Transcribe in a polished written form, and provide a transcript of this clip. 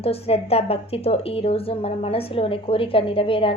శ్రద్ధ భక్తితో ఈరోజు మన మనసులోని కోరిక నెరవేరాలి.